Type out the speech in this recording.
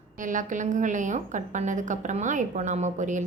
எல்லா கிழங்குகளையும் கட் பண்ணதுக்கப்புறமா இப்போ நாம் பொரியல்.